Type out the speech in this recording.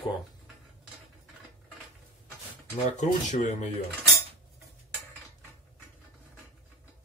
Накручиваем ее.